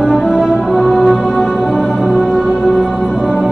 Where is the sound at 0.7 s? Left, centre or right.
Centre.